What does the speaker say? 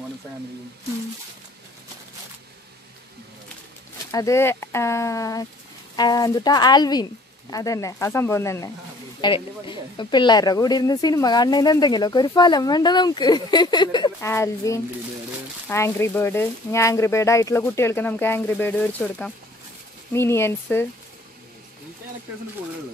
അത് എന്തുട്ടാ ആൽവിൻ, അതന്നെ ആ സംഭവം തന്നെ. പിള്ളേരുടെ കൂടെ ഇരുന്ന് സിനിമ കാണുന്നതിന് എന്തെങ്കിലുമൊക്കെ ഒരു ഫലം വേണ്ട നമുക്ക്. Alvin, angry bird. ഞാൻ ആംഗ്രി ബേർഡ് ആയിട്ടുള്ള കുട്ടികൾക്ക് നമുക്ക് ആംഗ്രി ബേർഡ് മേടിച്ചു കൊടുക്കാം. മിനിയൻസ്.